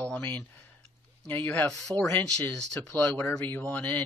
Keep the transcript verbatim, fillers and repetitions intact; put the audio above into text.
I mean, you know, you have four inches to plug whatever you want in.